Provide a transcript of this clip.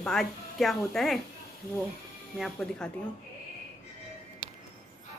बाद क्या होता है वो मैं आपको दिखाती हूँ।